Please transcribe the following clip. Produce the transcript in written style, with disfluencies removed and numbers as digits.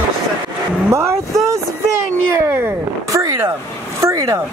Martha's Vineyard! Freedom! Freedom!